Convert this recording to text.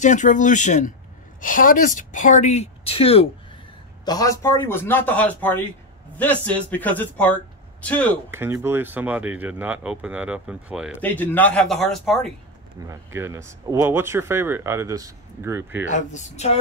Dance Revolution, Hottest Party 2. The hottest party was not the hottest party. This is because it's part 2. Can you believe somebody did not open that up and play it? They did not have the hardest party. My goodness. Well, what's your favorite out of this group here? Out of this entire